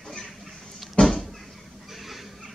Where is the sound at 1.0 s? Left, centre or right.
Left.